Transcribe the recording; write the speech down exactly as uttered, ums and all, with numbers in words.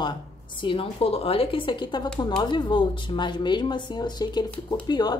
Ó, se não colo... Olha que esse aqui tava com nove volts, mas mesmo assim eu achei que ele ficou pior.